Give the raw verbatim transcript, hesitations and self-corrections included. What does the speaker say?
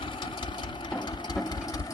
(no speech)